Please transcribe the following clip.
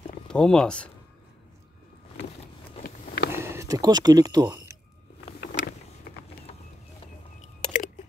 Томас, ты кошка или кто?